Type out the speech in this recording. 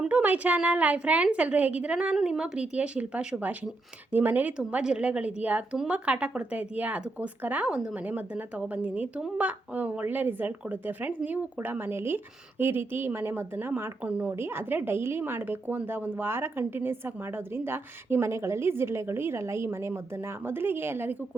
To my channel. Hi friends, ಎಲ್ಲರೂ ಹೇಗಿದ್ದೀರಾ? ನಾನು ನಿಮ್ಮ ಪ್ರೀತಿಯ ಶಿಲ್ಪಾ ಸುಭಾಷಿಣಿ. ನಿಮ್ಮ ಮನೇಲಿ ತುಂಬ ಜಿರಳೆಗಳಿದೆಯಾ, ತುಂಬ ಕಾಟ ಕೊಡ್ತಾ ಇದೆಯಾ? ಅದಕ್ಕೋಸ್ಕರ ಒಂದು ಮನೆ ಮದ್ದನ್ನು ತೊಗೊಬಂದಿನಿ. ತುಂಬ ಒಳ್ಳೆ ರಿಸಲ್ಟ್ ಕೊಡುತ್ತೆ ಫ್ರೆಂಡ್ಸ್. ನೀವು ಕೂಡ ಮನೇಲಿ ಈ ರೀತಿ ಮನೆ ಮದ್ದನ್ನು ಮಾಡ್ಕೊಂಡು ನೋಡಿ. ಆದರೆ ಡೈಲಿ ಮಾಡಬೇಕು, ಒಂದು ವಾರ ಕಂಟಿನ್ಯೂಸ್ ಆಗಿ ಮಾಡೋದ್ರಿಂದ ನಿಮ್ಮ ಮನೆಗಳಲ್ಲಿ ಜಿರಳೆಗಳು ಇರಲ್ಲ. ಈ ಮನೆ ಮದ್ದನ್ನು ಮೊದಲಿಗೆ ಎಲ್ಲರಿಗೂ ಕೂಡ.